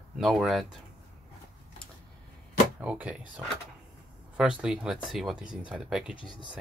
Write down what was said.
No red. Okay, so firstly, let's see what is inside the package. Is the